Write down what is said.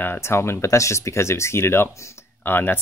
Telman, but that's just because it was heated up, and that's